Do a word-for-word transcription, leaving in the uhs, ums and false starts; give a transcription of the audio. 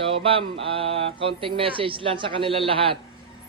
So ma'am, ah, konting message lang sa kanila lahat.